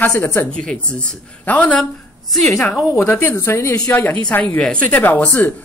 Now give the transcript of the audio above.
它是个证据可以支持。然后呢，C 选项哦，我的电子传递链需要氧气参与，哎，所以代表我是。